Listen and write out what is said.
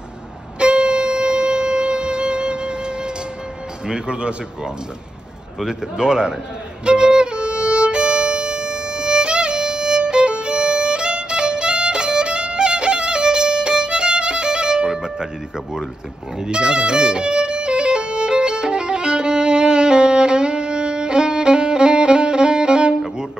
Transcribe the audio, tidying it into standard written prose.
Non mi ricordo la seconda. L'ho detta dolare. Con le battaglie di Cavour del tempo. Dedicata a Cavour. Cavour.